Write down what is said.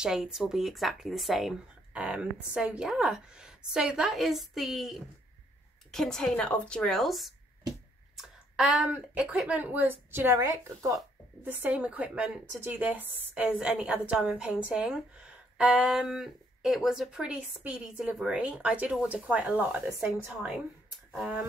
Shades will be exactly the same. So yeah, so that is the container of Drills. Equipment was generic, got the same equipment to do this as any other diamond painting. It was a pretty speedy delivery. I did order quite a lot at the same time.